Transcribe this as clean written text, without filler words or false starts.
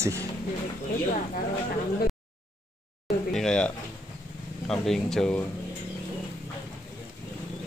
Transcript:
Ini kayak kambing Jawa.